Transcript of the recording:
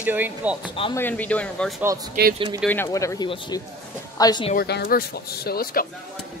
Doing vaults. I'm going to be doing reverse vaults. Gabe's going to be doing that whatever he wants to do. I just need to work on reverse vaults. So let's go.